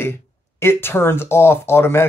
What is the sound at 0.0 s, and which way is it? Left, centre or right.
Speech, left.